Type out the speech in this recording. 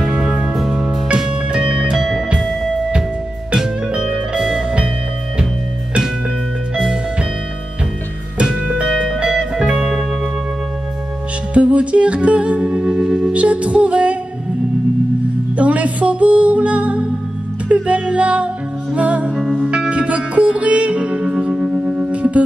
Je peux vous dire que j'ai trouvé dans les faubourgs la plus belle larme qui peut couvrir, qui peut.